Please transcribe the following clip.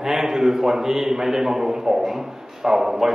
แห้งคือคนที่ไม่ได้บำรุงผมเป่าผม